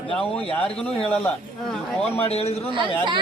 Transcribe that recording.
ನಾವು ಯಾರಿಗೂ ಹೇಳಲ್ಲ. ನೀವು ಫೋನ್ ಮಾಡಿ ಹೇಳಿದ್ರು ನಾವು ಯಾರಿಗೂ.